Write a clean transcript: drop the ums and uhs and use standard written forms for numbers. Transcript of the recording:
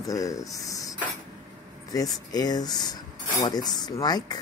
This is what it's like.